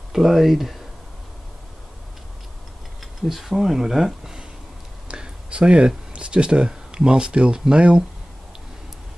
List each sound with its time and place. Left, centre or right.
0.1 s speech: centre
3.0 s speech: centre